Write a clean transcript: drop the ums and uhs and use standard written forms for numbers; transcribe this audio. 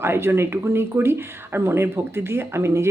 আয়োজন এইটুকুনি করি, আর মনের ভক্তি দিয়ে আমি নিজে।